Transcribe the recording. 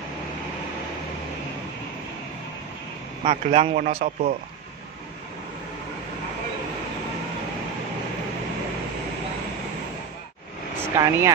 Magelang Wonosobo. Scania.